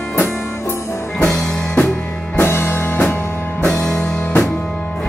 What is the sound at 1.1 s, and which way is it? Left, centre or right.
Music, centre.